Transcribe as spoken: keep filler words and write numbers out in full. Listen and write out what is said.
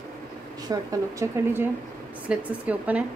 Shirt का look check कर लीजिए, स्लिट्स इसके ओपन है।